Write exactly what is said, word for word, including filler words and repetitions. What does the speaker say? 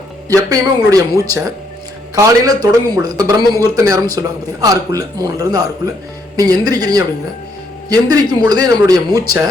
எப்பயுமே உங்களுடைய மூச்சை காலையில தொடங்கும் பொழுது, பிரம்ம முகூர்த்த நேரம்னு சொல்லுவாங்க பார்த்தீங்கன்னா, ஆறுக்குள்ள, மூணுல இருந்து ஆறுக்குள்ள நீங்க எந்திரிக்கிறீங்க அப்படின்னா, எந்திரிக்கும் பொழுதே நம்மளுடைய மூச்சை.